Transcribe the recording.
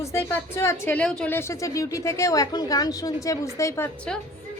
বুঝতেই পারছো। আর ছেলেও চলে এসেছে ডিউটি থেকে, ও এখন গান শুনছে, বুঝতেই পারছো।